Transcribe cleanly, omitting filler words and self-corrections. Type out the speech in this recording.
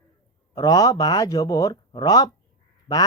র বা জবর রব, বা।